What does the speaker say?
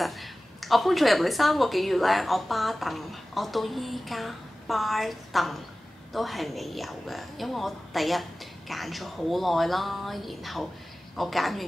我搬咗入嚟3個幾月咧，我巴凳，我到依家巴凳都係未有嘅，因為我第一揀咗好耐啦，然後我揀完。